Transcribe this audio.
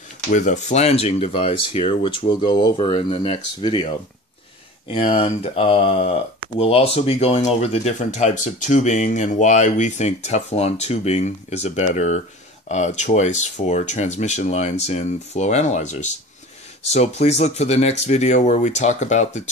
with a flanging device here, which we'll go over in the next video. And we'll also be going over the different types of tubing and why we think Teflon tubing is a better choice for transmission lines in flow analyzers. So please look for the next video where we talk about the